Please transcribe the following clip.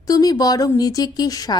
তুমি বরং নিজেকে।